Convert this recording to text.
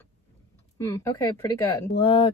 Okay, pretty good. Look.